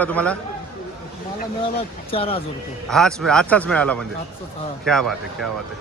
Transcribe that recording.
तुम्हाला? मला मिळाला 4000 रुपये. हाच आजचाच मिळाला म्हणजे? आजचाच, हा. क्या बात आहे, क्या बात.